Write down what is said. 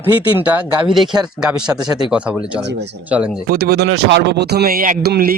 গাভী তিনটা গাভী দেখে আর গাভীর সাথে সাথেই কথা বলি, চলেন। জি ভাই, চলেন। চলেন। যে প্রতিবেদনের সর্বপ্রথমেই একদম।